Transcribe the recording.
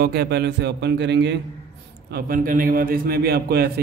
Okay, पहले उसे open करेंगे। ओपन करने के बाद इसमें भी आपको ऐसे।